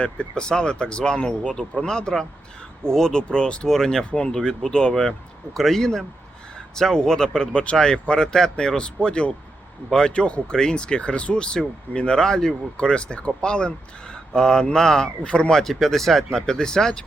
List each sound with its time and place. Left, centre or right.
0.0 s speech: left
15.6 s speech: centre